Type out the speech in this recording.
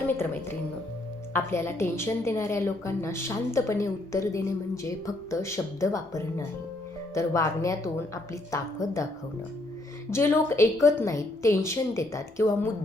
मित्रमैत्रिणींनो, आपल्याला टेन्शन देणाऱ्या लोकांना शांतपणे उत्तर देणे म्हणजे फक्त शब्द वापरणं नाही, तर वागण्यातून आपली ताकद दाखवणं. जे लोक ऐकत नाहीत, टेन्शन देतात किंवा मुद्दाम.